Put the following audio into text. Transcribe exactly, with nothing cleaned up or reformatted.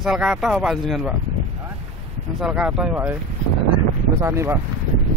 Asal kata Pak jenengan, Pak. Asal kata ya, Pak. Tulisane, Pak.